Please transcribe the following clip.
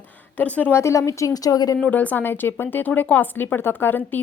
तर सुरुवातीला मी चिंग्सचे वगैरे नूडल्स आणायचे, पण ते थोडे कॉस्टली पडतात, कारण 30.